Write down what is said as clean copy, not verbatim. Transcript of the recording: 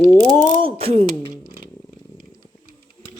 오쿵.